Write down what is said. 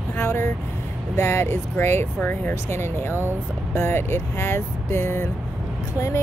Powder that is great for hair, skin, and nails, but it has been clinically